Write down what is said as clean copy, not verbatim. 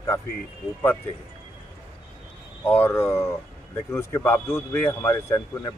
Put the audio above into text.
काफ़ी ऊपर थे और लेकिन उसके बावजूद भी हमारे सैनिकों ने।